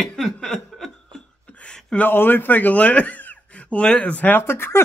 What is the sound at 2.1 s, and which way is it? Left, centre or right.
Speech, left.